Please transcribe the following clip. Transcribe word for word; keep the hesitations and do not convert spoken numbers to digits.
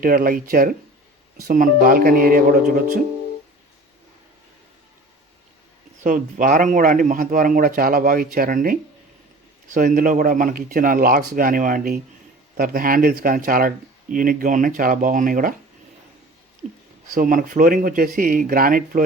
అలా ఇచ్చారు. సో మనకు బాల్కనీ ఏరియా కూడా చూడొచ్చు. సో ద్వారం కూడా అండి, మహద్వారం కూడా చాలా బాగా ఇచ్చారండి. సో ఇందులో కూడా మనకి ఇచ్చిన లాక్స్ కానివ్వండి, తర్వాత హ్యాండిల్స్ కానీ చాలా యూనిక్గా ఉన్నాయి, చాలా బాగున్నాయి కూడా. సో మనకు ఫ్లోరింగ్ వచ్చేసి గ్రానైట్ ఫ్లోరింగ్.